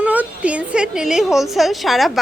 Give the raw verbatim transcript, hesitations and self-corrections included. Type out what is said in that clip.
তিন সেট নিলেই হোলসেল সারা।